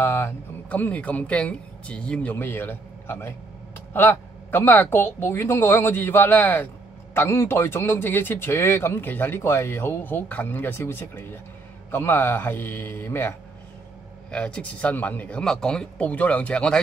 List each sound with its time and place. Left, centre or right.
0.0 s a man's voice: left
0.7 s speech: left
2.3 s speech: left
7.2 s speech: left
14.3 s speech: centre
15.4 s speech: centre
16.1 s speech: left